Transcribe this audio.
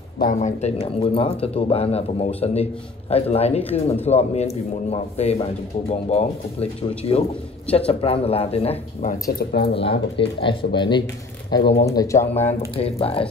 បាទ ម៉ាញ់តិចម្នាក់មួយមកទទួលបាន promotion នេះហើយតម្លៃនេះគឺមិនធ្លាប់មានពីមុនមកទេបាទចំពោះបងបងកុំភ្លេចជួយជាវ75ដុល្លារទេណាបាទ75ដុល្លារប្រភេទ S7 នេះហើយបងបងដែលចង់បានប្រភេទបាទ។